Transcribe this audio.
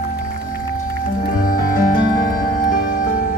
(no speech)